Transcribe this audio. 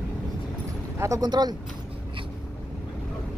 Out of control.